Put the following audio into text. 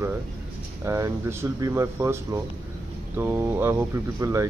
रहा है and this will be my first vlog, तो I hope you people like.